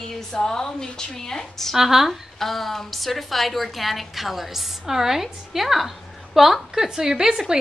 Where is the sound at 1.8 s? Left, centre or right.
Centre.